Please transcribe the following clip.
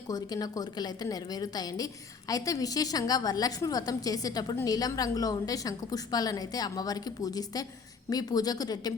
కోరికిన కోరికలు అయితే నెరవేరుతాయండి. అయితే విశేషంగా వరలక్ష్మి వ్రతం చేసేటప్పుడు నీలం రంగులో ఉండే శంకు పుష్పాలను అయితే అమ్మవారికి పూజిస్తే మీ పూజకు రెట్టింపు.